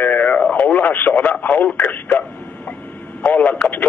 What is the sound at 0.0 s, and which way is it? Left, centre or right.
Radio, left.